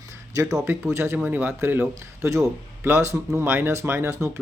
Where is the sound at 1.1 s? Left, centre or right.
Right.